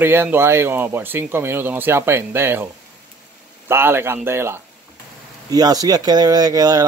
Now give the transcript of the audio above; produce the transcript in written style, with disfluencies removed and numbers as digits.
Friendo ahí como por 5 minutos, no sea pendejo. Dale, candela. Y así es que debe de quedar el